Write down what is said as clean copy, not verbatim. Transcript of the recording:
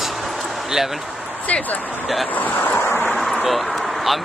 11. Seriously? Yeah. But I'm